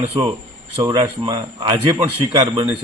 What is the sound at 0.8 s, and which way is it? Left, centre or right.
A man's voice, right.